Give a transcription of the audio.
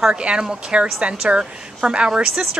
Park Animal Care Center from our sister